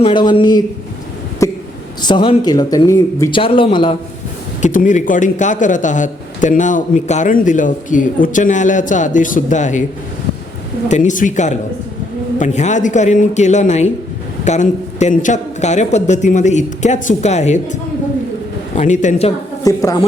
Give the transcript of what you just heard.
मॅडमांनी ते सहन केलं. त्यांनी विचारलं मला की तुम्ही रेकॉर्डिंग का करत आहात? त्यांना मी कारण दिलं की उच्च न्यायालयाचा आदेशसुद्धा आहे. त्यांनी स्वीकारलं. पण ह्या अधिकाऱ्यांनी केलं नाही, कारण त्यांच्या कार्यपद्धतीमध्ये इतक्या चुका आहेत आणि त्यांच्या ते प्रामाणिक.